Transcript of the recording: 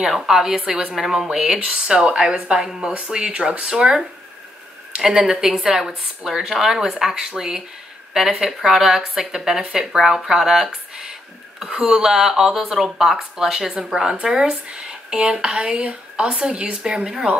You know, obviously it was minimum wage, so I was buying mostly drugstore. And then the things that I would splurge on was actually Benefit products, like the Benefit brow products, Hoola, all those little box blushes and bronzers. And I also use Bare Minerals.